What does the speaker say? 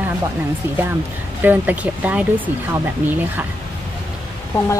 เบาะหนังสีดำเดินตะเข็บได้ด้วยสีเทาแบบนี้เลยค่ะ พวงมา